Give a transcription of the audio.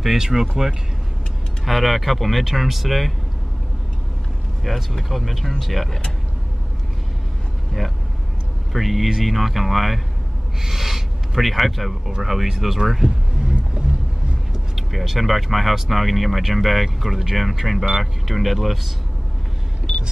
Face real quick. Had a couple midterms today. Yeah, that's what they called midterms? Yeah. Yeah. Pretty easy, not gonna lie. Pretty hyped over how easy those were. But yeah, just heading back to my house now, gonna get my gym bag, go to the gym, train back, doing deadlifts.